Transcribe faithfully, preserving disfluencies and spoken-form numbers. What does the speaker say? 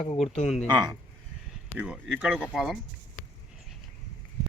గుర్తు ఉంది. ఆ, ఇగో ఇక్కడ ఒక పాదం.